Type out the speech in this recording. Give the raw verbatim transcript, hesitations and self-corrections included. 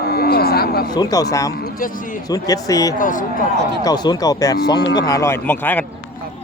เก้าสามครับ ศูนย์เก้าสาม ศูนย์เจ็ดสี่ ศูนย์เจ็ดสี่ เก้าศูนย์เก้าแปด เก้าศูนย์เก้าแปดสองหมื่นกับห้าร้อยมองขายกัน